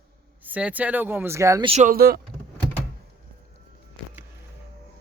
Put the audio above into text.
ST logomuz gelmiş oldu.